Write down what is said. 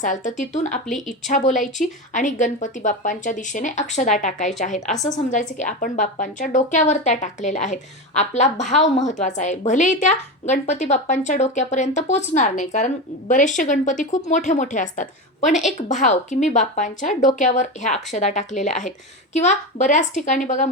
असाल तर तिथून आपली इच्छा बोलायची आणि गणपती बाप्पांच्या दिशेने अक्षदा टाकायच्या आहेत. असं समजायचं की आपण बाप्पांच्या डोक्यावर त्या टाकलेल्या आहेत. आपला भाव महत्त्वाचा आहे. भलेही त्या गणपती बाप्पांच्या डोक्यापर्यंत पोचणार नाही, कारण बरेचसे गणपती खूप मोठे मोठे असतात, पण एक भाव की मी बाप्पांच्या डोक्यावर ह्या अक्षदा टाकलेल्या आहेत. किंवा बऱ्याच ठिकाणी बघा.